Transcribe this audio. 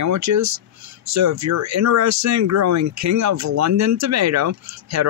Sandwiches. So if you're interested in growing King of London tomato, head